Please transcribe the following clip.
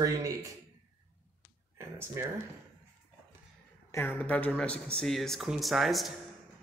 Very unique. And this mirror. And the bedroom, as you can see, is queen-sized.